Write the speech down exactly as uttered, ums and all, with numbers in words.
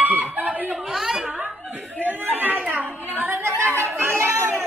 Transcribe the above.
Parang.